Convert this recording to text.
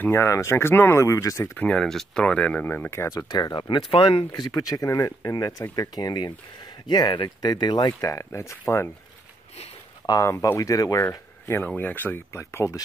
piñata on a string, because normally we would just take the piñata and just throw it in, and then the cats would tear it up. And it's fun because you put chicken in it, and that's like their candy. And yeah, they like that. That's fun. But we did it where, you know, we actually like pulled the